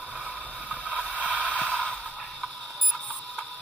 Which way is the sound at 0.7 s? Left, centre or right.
Right.